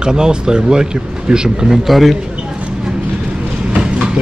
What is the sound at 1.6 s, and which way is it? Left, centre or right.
Speech, centre.